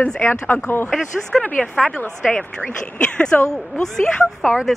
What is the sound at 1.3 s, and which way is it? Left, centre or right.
Speech, centre.